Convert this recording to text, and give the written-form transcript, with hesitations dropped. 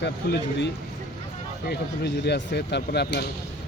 ফুলের ঝুড়ি, একটা ফুলের ঝুড়ি আছে। তারপরে আপনার।